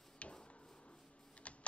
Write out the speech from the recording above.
(no speech)